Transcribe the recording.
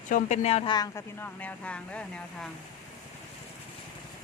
ชมเป็นแนวทางค่ะพี่น้องแนวทางเด้อแนวทาง